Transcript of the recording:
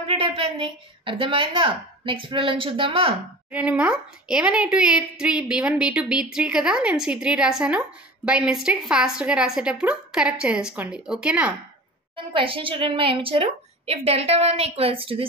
Complete అయిపోయింది. అర్థమైందా? Next problem చూద్దామా? చూడండి మా, A1 A2 A3 B1 B2 B3 కదా, నేను C3 రాశాను. బై మిస్టేక్ ఫాస్ట్గా రాసేటప్పుడు కరెక్ట్ చేసేసుకోండి, ఓకేనా? క్వశ్చన్ చూడండి మా, ఏమిచ్చారు? If delta 1 equals to the